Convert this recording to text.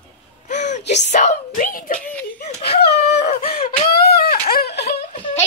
You're so mean to me. Hey.